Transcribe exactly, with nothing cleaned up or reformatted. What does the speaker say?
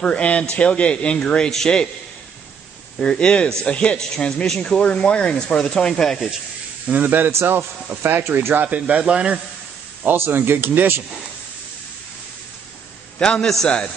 And tailgate in great shape. There is a hitch, transmission cooler, and wiring as part of the towing package. And then the bed itself, a factory drop-in bed liner, also in good condition. Down this side,